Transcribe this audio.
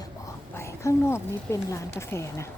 ออกไปข้างนอกนี้เป็นร้านกาแฟนะ